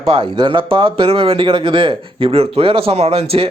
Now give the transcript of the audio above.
இது என்னப்பா பெருமை வேண்டி கிடக்குது, இப்படி ஒரு துயர சம்பவம் நடந்துச்சு.